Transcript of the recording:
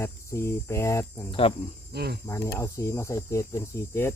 848 นั่น ครับ มานี่เอา 4 มาใส่ 7 เป็น 47